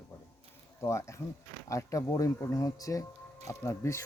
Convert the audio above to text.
পারে। তো এখন আরেকটা বড় ইম্পর্টেন্ট হচ্ছে আপনার বীজ।